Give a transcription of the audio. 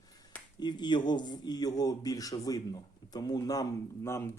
І його більше видно. Тому нам.